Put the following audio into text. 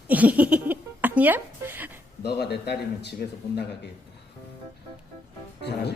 아니야? 너가 내 딸이면 집에서 못 나가게 했다.